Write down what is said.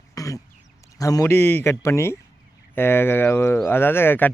முடி கட் பண்ணி, அதாவது கட்.